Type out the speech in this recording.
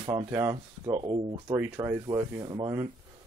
Farm Tower. It's got all three trays working at the moment.